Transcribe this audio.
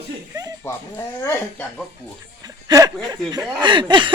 ปอบมึงเอ้ยจังก็กู กูเฮ็ดถืกแล้ว